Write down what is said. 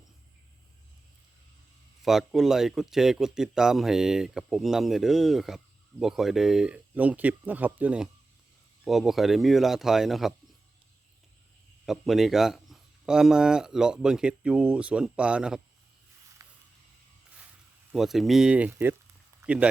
ฝากกดไลค์กดแชร์กดติดตามให้กับผมนำแหน่เด้อครับ บ่ค่อยได้ลงคลิปนะครับเดี๋ยวนี้ เพราะบ่ค่อยได้มีเวลาถ่ายนะครับ ครับ มื้อนี้ก็พามาเลาะเบิ่งเห็ดอยู่สวนป่านะครับ ว่าสิมีเห็ดกินได้